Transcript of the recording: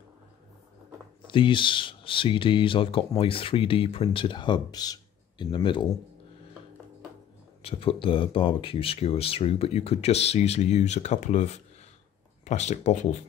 These CDs, I've got my 3D printed hubs in the middle to put the barbecue skewers through, but you could just easily use a couple of plastic bottle